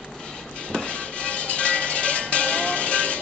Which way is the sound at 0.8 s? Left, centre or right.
Left.